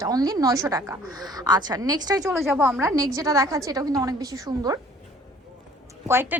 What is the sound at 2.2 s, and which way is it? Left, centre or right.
A woman's voice, centre.